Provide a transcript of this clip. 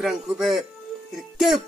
Rangkoba rike.